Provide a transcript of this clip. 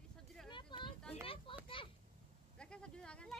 सब्जी रखे, सब्जी।